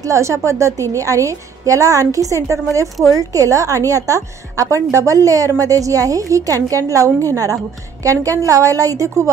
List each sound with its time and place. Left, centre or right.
0.0 s a woman's voice: right